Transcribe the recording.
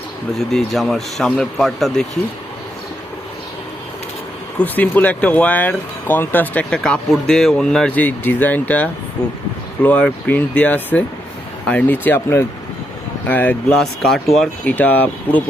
আমরা যদি জামার সামনের পার্টটা দেখি, খুব সিম্পল একটা ওয়্যার কন্ট্রাস্ট একটা কাপড় দিয়ে ওনার যেই ডিজাইনটা খুব ফ্লোয়ার প্রিন্ট দেওয়া আছে, আর নিচে আপনার গ্লাস কাট ওয়ার্ক, এটা পুরো।